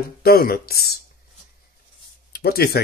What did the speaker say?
Donuts. What do you think?